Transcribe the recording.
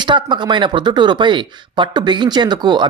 ప్రతిష్టాత్మకమైన ప్రొద్దుటూరుపై పట్టు బిగించేందుకు.